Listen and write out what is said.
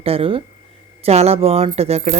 ఉంటారు. చాలా బాగుంటుంది అక్కడ.